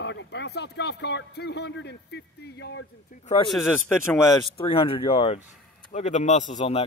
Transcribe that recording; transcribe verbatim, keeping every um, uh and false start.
I'm gonna bounce off the golf cart, two hundred fifty yards into the woods. Crushes his pitching wedge three hundred yards. Look at the muscles on that.